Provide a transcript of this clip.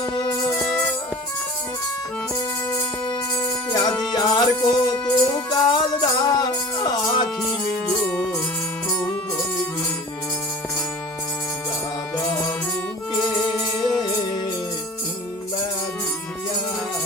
আজি আর কত কাল রাখিম যৌবন গে দাদা বুকে।